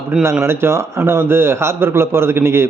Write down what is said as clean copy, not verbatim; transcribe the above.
அப்படின்னு நாங்கள் நினச்சோம். ஆனால் வந்து ஹார்பருக்குள்ளே போகிறதுக்கு இன்றைக்கி